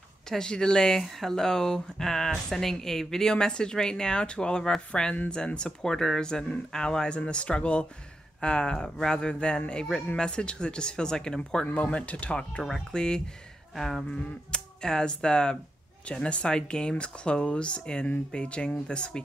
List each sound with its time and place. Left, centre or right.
0.3 s speech: centre
11.6 s speech: left
12.6 s speech: centre
13.7 s speech: centre
14.1 s speech: centre